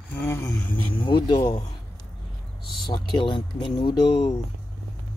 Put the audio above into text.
Menudo. Succulent menudo.